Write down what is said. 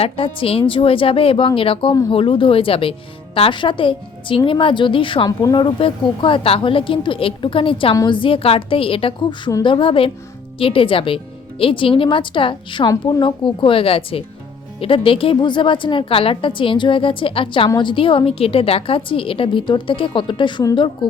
কালারটা চেঞ্জ হয়ে যাবে এবং এরকম হলুদ হয়ে যাবে। তার সাথে চিংড়ি মাছ যদি সম্পূর্ণরূপে কুক হয় তাহলে কিন্তু একটুখানি চামচ দিয়ে কাটতেই এটা খুব সুন্দরভাবে কেটে যাবে। এই চিংড়ি মাছটা সম্পূর্ণ কুক হয়ে গেছে, এটা দেখেই বুঝতে পারছেন এর কালারটা চেঞ্জ হয়ে গেছে। আর চামচ দিয়েও আমি কেটে দেখাচ্ছি এটা ভিতর থেকে কতটা সুন্দর কুক।